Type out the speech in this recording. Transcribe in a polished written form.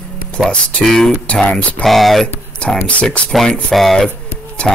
Plus 2 times pi times 6.5 times